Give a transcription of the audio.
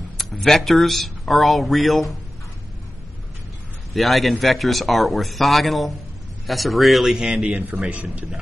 Vectors are all real. The eigenvectors are orthogonal. That's a really handy information to know.